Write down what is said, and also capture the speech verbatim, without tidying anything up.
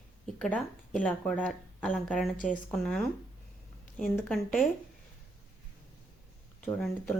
ఇక్కడ ఇలా కూడా అలంకరణ చేసుకున్నాను. ఎందుకంటే చూడండి.